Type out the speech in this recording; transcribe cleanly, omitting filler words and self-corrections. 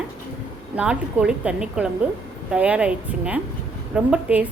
நாட்டுக்கோழி தண்ணி குழம்பு தயாராகிடுச்சுங்க. ரொம்ப டேஸ்ட்.